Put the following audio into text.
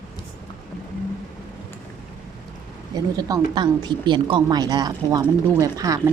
เดี๋ยวหนูจะต้องตั้งที่เปลี่ยนกล้องใหม่แล้วล่ะเพราะว่ามันดูแบบภาพมัน